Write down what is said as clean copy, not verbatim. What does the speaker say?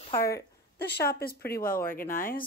Part, the shop is pretty well organized.